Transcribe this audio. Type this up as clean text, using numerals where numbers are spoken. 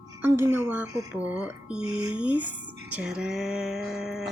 Ang ginawa ko po is, charan!